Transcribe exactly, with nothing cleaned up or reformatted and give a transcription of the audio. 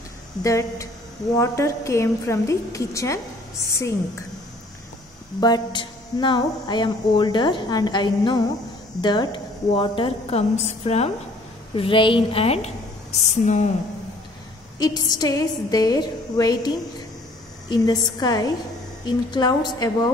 That water came from the kitchen sink. But now I am older and I know that water comes from rain and snow. It stays there waiting in the sky, in clouds above.